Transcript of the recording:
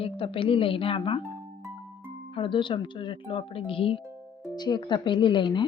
એક તપેલી લઈને આમાં અડધો ચમચો જેટલો આપણે ઘી છે. એક તપેલી લઈને.